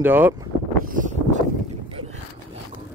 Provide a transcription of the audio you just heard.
Up.